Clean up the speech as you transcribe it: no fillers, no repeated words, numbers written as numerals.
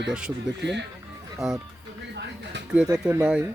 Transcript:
দর্শক দেখলেন, আর ক্রেতা তো নাই।